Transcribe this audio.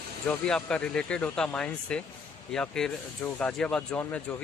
जो भी आपका रिलेटेड होता माइंस से या फिर जो गाजियाबाद जोन में जो भी।